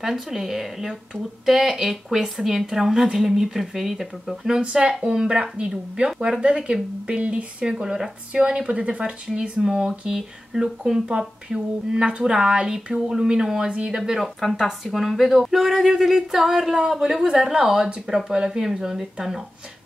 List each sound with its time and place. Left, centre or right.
0.0 s speech: centre
4.6 s speech: right
7.2 s speech: right
7.7 s speech: centre
14.2 s speech: centre